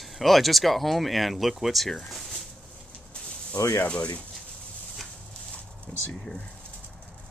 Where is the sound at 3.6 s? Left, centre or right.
Left.